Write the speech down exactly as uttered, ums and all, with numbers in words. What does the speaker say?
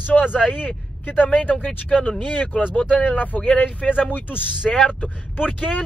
Pessoas aí que também estão criticando o Nikolas, botando ele na fogueira, ele fez é muito certo, porque ele